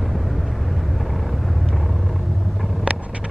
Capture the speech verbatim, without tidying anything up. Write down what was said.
(no speech)